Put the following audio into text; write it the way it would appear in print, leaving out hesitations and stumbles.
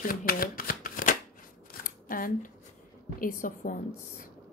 Here and Ace of Wands.